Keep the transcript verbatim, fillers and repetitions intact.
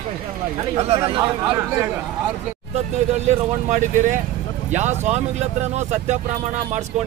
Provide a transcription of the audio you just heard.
ಹದಿನೈದು ಹಳ್ಳಿ ರೌಂಡ್ ಮಾಡಿದ್ದೀರಿ. ಯಾವ ಸ್ವಾಮಿಗಳ ಹತ್ರನೂ ಸತ್ಯ ಪ್ರಮಾಣ ಮಾಡಿಸ್ಕೊಂಡು.